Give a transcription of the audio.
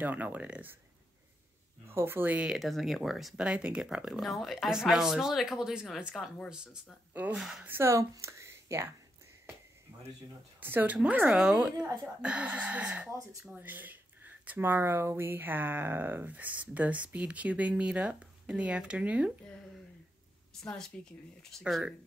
Don't know what it is. Hopefully it doesn't get worse, but I think it probably will. No, I smelled it a couple days ago and it's gotten worse since then. Ugh. So, yeah. Why did you not tell So tomorrow... I thought maybe it was just his closet smelling weird. Tomorrow we have the speed cubing meetup in the afternoon. Yeah. It's not a speed cubing, it's just a cubing.